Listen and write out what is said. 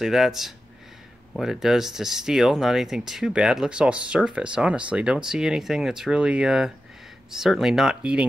That's what it does to steel. Not anything too bad. Looks all surface, honestly. Don't see anything that's really, certainly not eating.